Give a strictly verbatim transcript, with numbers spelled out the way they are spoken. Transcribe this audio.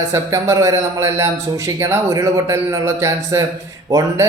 September വരെ നമ്മളെല്ലാം സൂക്ഷിക്കണം. ഉരുൾപൊട്ടലിനുള്ള ചാൻസ് ഉണ്ട്.